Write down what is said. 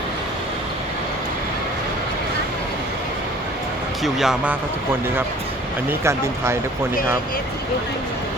คิวยาวมากครับทุกคนนี่ครับ อันนี้การบินไทยทุกคนนี่ครับ